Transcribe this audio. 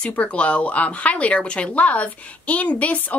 Superglo highlighter, which I love, in this. Oh